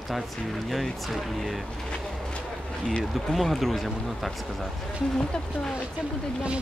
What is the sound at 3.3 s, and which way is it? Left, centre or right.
Speech, centre.